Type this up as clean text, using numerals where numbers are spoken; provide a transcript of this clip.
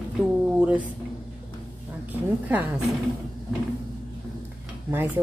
Aqui em casa. Mas eu